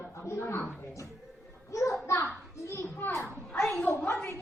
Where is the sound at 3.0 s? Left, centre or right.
Left.